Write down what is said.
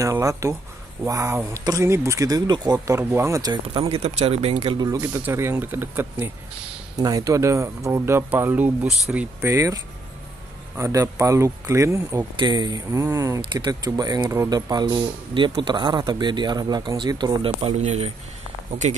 Nyala tuh. Wow, terus ini bus kita itu udah kotor banget coy. Pertama kita cari bengkel dulu, kita cari yang deket-deket nih. Nah, itu ada roda palu bus repair, ada palu clean. Oke, kita coba yang roda palu. Dia putar arah tapi ya di arah belakang situ roda palunya coy. Oke.